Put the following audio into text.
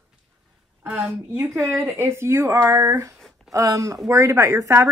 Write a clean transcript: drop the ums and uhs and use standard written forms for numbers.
You could, if you are worried about your fabric